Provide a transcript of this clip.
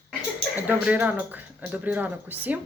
Добрий ранок усім.